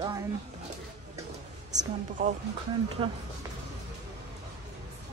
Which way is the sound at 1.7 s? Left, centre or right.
Right.